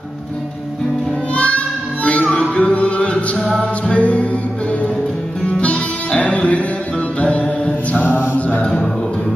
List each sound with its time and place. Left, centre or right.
1.3 s child singing: left
2.0 s music: left
3.3 s music: centre
3.9 s music: left
5.5 s music: left
8.0 s mantra: left